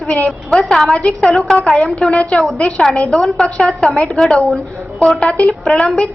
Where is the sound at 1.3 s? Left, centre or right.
Centre.